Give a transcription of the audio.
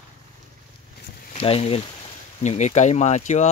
Đây những cái cây mà chưa.